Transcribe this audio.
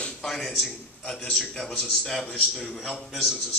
Financing district that was established to help businesses.